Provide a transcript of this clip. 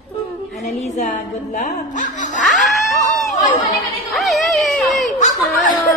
Annalisa, good luck. Ay! Ay, ay, ay, ay!